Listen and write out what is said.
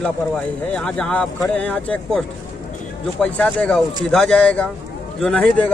लापरवाही है। यहाँ जहाँ आप खड़े हैं यहाँ चेक पोस्ट, जो पैसा देगा वो सीधा जाएगा, जो नहीं देगा।